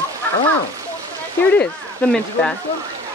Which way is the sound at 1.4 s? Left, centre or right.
Centre.